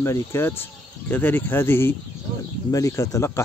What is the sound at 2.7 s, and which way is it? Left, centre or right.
Speech, left.